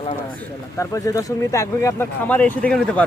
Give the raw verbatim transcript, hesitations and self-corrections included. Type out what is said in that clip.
মাশাআল্লাহ। তারপর যে দর্শক নিতে আগ্রহী আপনার খামারে এসে দেখে নিতে পারবে।